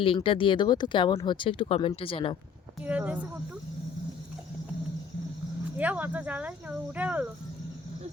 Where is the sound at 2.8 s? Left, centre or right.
Centre.